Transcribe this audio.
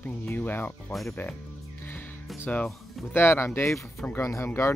You out quite a bit. So with that, I'm Dave from Growing the Home Garden.